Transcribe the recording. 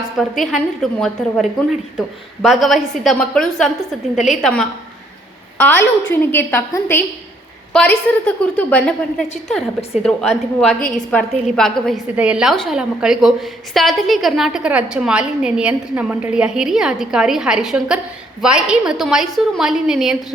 ಸ್ಪರ್ಧೆ 12:30ರವರೆಗೂ ನಡೆಯಿತು. ಭಾಗವಹಿಸಿದ್ದ ಮಕ್ಕಳು ಸಂತಸದಿಂದಲೇ ತಮ್ಮ ಆಲೋಚನೆಗೆ ತಕ್ಕಂತೆ ಪರಿಸರದ ಕುರಿತು ಬಣ್ಣ ಬಣ್ಣದ ಚಿತ್ತಾರ ಬಿಡಿಸಿದರು. ಅಂತಿಮವಾಗಿ ಈ ಸ್ಪರ್ಧೆಯಲ್ಲಿ ಭಾಗವಹಿಸಿದ ಎಲ್ಲಾ ಶಾಲಾ ಮಕ್ಕಳಿಗೂ ಸ್ಥಳದಲ್ಲಿ ಕರ್ನಾಟಕ ರಾಜ್ಯ ಮಾಲಿನ್ಯ ನಿಯಂತ್ರಣ ಮಂಡಳಿಯ ಹಿರಿಯ ಅಧಿಕಾರಿ ಹರಿಶಂಕರ್ ವೈಎ ಮತ್ತು ಮೈಸೂರು ಮಾಲಿನ್ಯ ನಿಯಂತ್ರಣ.